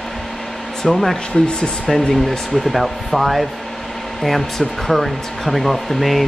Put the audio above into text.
So I'm actually suspending this with about 5 amps of current coming off the main.